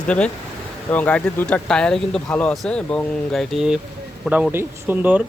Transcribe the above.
দেবে। এবং গাড়িটির দুইটা টায়ারে কিন্তু ভালো আছে এবং গাড়িটি মোটামুটি সুন্দর।